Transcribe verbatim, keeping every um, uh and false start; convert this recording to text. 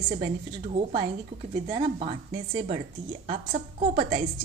से बेनिफिटेड हो पाएंगे, क्योंकि विद्या ना बांटने से बढ़ती है, आप सबको पता है इस चीज़।